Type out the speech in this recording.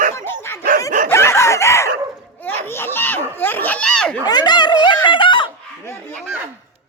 എറിയല്ലേ, എറിയല്ലേ. എടാ, എറിയല്ലേടോ.